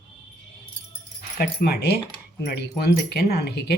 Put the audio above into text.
Cut ಮಾಡಿ ನೋಡಿ. ಈಗ ಒಂದಕ್ಕೆ ನಾನು ಹೀಗೆ.